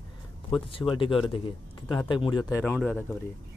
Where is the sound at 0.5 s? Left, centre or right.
Left.